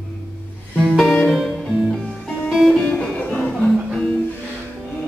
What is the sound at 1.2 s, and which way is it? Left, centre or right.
Music, centre.